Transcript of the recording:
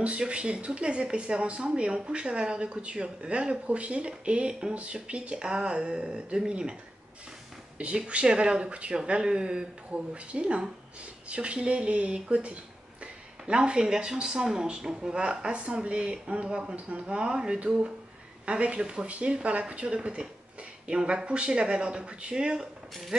On surfile toutes les épaisseurs ensemble et on couche la valeur de couture vers le profil et on surpique à 2 mm. J'ai couché la valeur de couture vers le profil, surfilé les côtés. Là, on fait une version sans manches, donc on va assembler endroit contre endroit le dos avec le profil par la couture de côté. Et on va coucher la valeur de couture